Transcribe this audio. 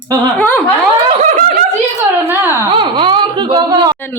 করো না।